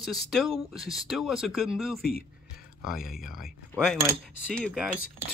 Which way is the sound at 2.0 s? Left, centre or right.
Left.